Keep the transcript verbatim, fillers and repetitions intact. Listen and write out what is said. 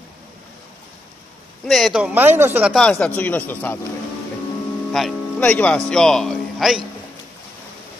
ね、えっと、前の人がターンしたら次の人スタートで。ね、はい。ほな、行きます。よーい、はい。